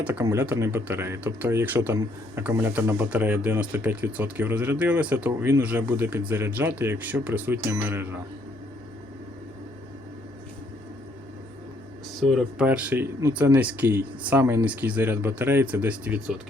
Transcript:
Акумуляторної батареї. Тобто, якщо там акумуляторна батарея 95% розрядилася, то він вже буде підзаряджати, якщо присутня мережа. 41, ну це низький, самий низький заряд батареї — це 10%.